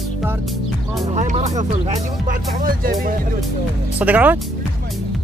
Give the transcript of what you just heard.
هاي ما راح يوصل بعد بعض جايبين. صدق عود؟